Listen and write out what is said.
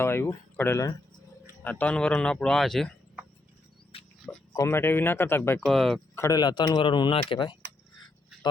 આવ્યું ખડેલા. આ 3 વર્ષનું આપણું આ છે. કોમેન્ટ એવી ના કરતા કે ભાઈ ખડેલા 3 વર્ષનું ના કહેવાય.